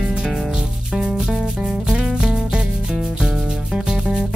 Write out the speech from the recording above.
(no speech)